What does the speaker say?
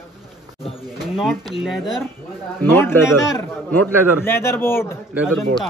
Not leather, not leather, not leather, leather board, leather board.